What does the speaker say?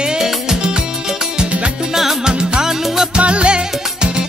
වැටුණා මං කානුව පල්ලේ.